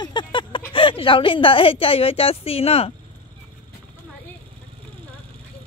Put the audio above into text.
Rau lên đó cha vô cha xì nó.